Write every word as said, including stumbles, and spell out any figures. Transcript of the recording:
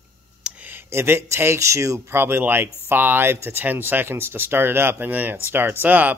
If it takes you probably like five to ten seconds to start it up and then it starts up,